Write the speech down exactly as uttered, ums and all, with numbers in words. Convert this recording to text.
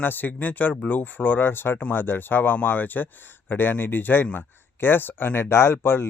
Signature blue floral શર્ટમાં દર્શાવવામાં આવે છે. ઘડિયાળની ડિઝાઇનમાં કેસ અને ડાયલ પર.